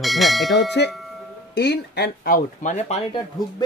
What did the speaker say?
হ্যাঁ, এটা হচ্ছে in and out, মানে পানিটা ঢুকবে।